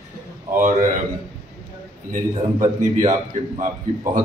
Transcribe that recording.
और मेरी धर्मपत्नी भी आपकी बहुत।